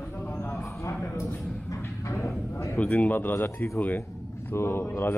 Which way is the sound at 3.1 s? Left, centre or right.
Left.